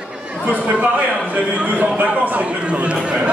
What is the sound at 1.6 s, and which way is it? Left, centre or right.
Speech, right.